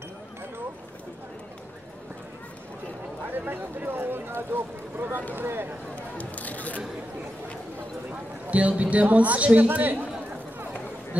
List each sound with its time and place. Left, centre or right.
3.3 s speech: right
5.9 s a sound: left
8.5 s a man's voice: right
9.7 s a man's voice: right